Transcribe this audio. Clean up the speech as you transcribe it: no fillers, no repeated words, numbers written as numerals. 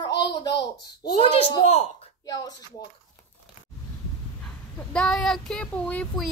We're all adults. Well, we'll just walk. Yeah, let's just walk. Daddy, I can't believe we